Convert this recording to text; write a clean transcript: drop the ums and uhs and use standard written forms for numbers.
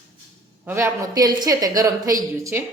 હવે આપણું તેલ છે તે ગરમ થઈ ગયું છે.